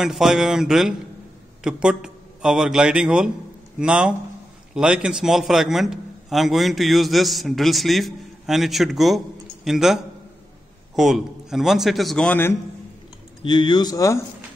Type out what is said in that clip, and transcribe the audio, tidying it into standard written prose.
5 mm drill to put our gliding hole. Now, like in small fragment, I am going to use this drill sleeve and it should go in the hole. And once it is gone in, you use a